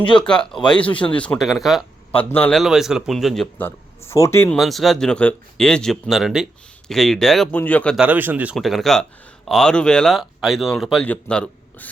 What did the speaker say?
పుంజు యొక్క వయసు విషయం తీసుకుంటే కనుక 14 నెలల వయసు గల పుంజు అని చెప్తున్నారు. 14 మంత్స్గా దీని యొక్క ఏజ్ చెప్తున్నారండి. ఇక ఈ డేగ పుంజు యొక్క ధర విషయం తీసుకుంటే కనుక 6,500 రూపాయలు చెప్తున్నారు.